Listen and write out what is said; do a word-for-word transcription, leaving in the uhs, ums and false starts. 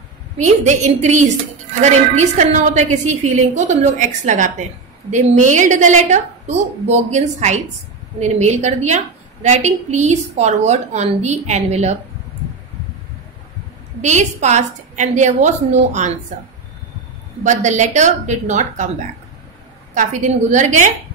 Means they increased. अगर increase करना होता है किसी फीलिंग को तो हम लोग एक्स लगाते हैं। They mailed the letter to Boggins Heights, उन्होंने मेल कर दिया, writing please forward on the envelope. Days passed and there was no answer, but the letter did not come back. काफी दिन गुजर गए।